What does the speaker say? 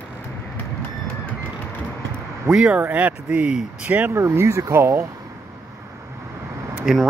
We are at the Chandler Music Hall in